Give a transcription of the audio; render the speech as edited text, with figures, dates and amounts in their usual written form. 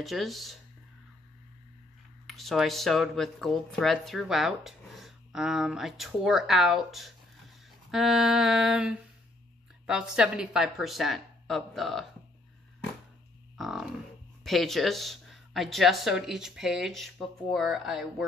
Edges. So I sewed with gold thread throughout. I tore out about 75% of the pages. I gessoed each page before I